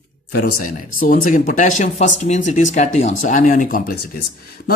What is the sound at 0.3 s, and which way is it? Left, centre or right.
Speech, left.